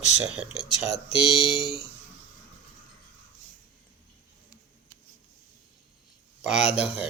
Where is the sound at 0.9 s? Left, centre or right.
Left.